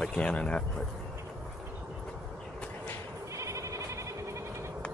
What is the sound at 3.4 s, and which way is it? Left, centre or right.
Sheep, right.